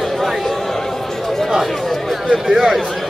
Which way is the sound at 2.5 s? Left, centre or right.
Centre.